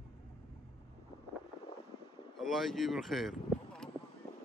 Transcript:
الله يجيب الخير.